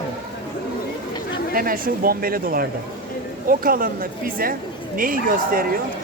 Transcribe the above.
Hemen şu bombeli duvarda. O kalınlık bize neyi gösteriyor?